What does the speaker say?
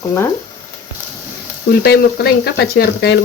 ఉల్లిపాయ ముక్కలు ఇంకా పచ్చిమిరపకాయలు.